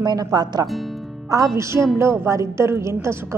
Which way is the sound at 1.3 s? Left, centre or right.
Right.